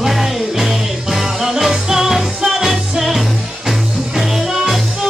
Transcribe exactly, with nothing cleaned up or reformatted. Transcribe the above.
Baby, para los dos ha de ser.